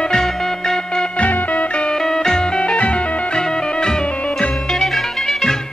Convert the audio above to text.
(no speech)